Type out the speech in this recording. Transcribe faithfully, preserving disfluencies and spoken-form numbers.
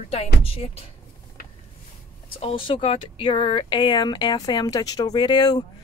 Diamond shaped. It's also got your A M F M digital radio.